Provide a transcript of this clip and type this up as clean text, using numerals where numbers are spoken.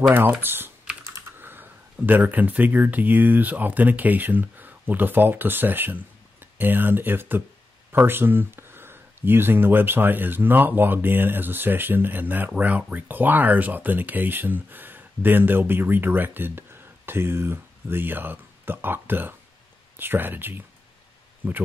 Routes that are configured to use authentication will default to session. And if the person using the website is not logged in as a session and that route requires authentication, then they'll be redirected to the Okta strategy, which will